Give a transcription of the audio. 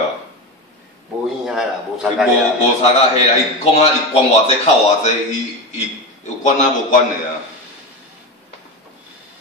无影啦，无差。无差甲彼啦，伊讲啊，伊捐偌济，扣偌济，伊有管啊无管的啊。